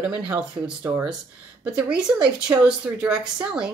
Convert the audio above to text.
Them in health food stores. But the reason they've chose through direct selling